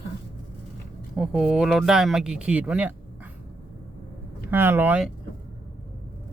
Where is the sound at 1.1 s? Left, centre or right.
Centre.